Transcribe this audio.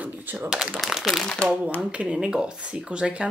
Dice, vabbè, basta, li trovo anche nei negozi, cos'è che hanno?